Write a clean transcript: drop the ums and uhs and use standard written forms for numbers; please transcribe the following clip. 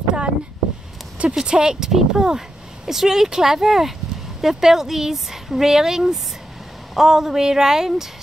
Done to protect people. It's really clever. They've built these railings all the way around.